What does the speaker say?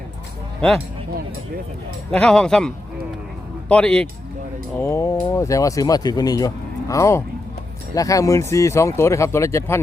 ฮะ ราคาห้องซ้ำ ต่อได้อีก โอ้แสดงว่าซื้อมาถือกว่านี้อยู่ เอา ราคา14,000สองตัวนะครับตัวละ7,000